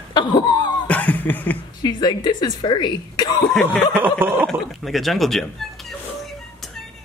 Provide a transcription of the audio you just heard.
Oh. She's like, this is furry. Like a jungle gym. I can't believe how tiny.